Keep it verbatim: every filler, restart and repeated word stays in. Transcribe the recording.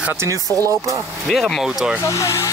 Gaat hij nu vollopen? Weer een motor.